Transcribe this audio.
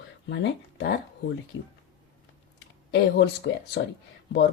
মানে তার whole cube, a whole square, sorry, বর্গ।